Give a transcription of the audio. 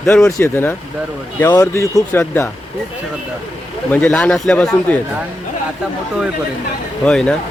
दरवर्षी येतं ना? दरवर्षी. देवावर तुझी खूप श्रद्धा? खूप श्रद्धा. म्हणजे लहान असल्यापासून तू येतो? लहान, आता मोठं होईपर्यंत. होय ना?